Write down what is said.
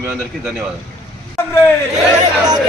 మీ అందరికీ ధన్యవాదాలు.